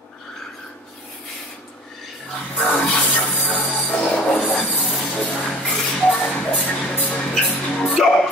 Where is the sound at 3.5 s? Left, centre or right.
Left.